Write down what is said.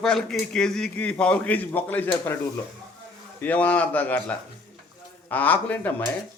రూపాయలకి కేజీకి పావు కేజీ బొక్కలు వేసారు పల్లెటూరులో. ఏమన్నా అర్థం కావట్లా. ఆ ఆకులు ఏంటమ్మాయి?